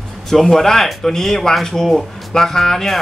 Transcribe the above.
สวมหัวได้ตัวนี้วางชูราคาเนี่ย